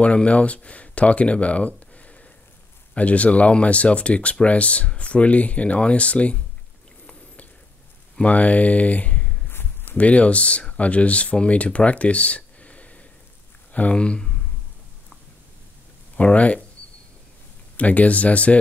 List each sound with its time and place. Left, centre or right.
0.0 s speech: left
8.2 s speech: left
16.2 s speech: left
17.7 s speech: left